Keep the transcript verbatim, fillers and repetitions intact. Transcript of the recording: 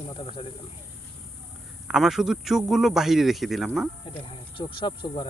মাথা বসা দিলাম। আমরা শুধু চোখগুলো বাহিরে রেখে দিলাম না? এটা হ্যাঁ, চোখ সব চোখ।